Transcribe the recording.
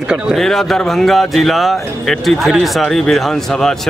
करते हैं। मेरा दरभंगा जिला 83 शहरी विधानसभा।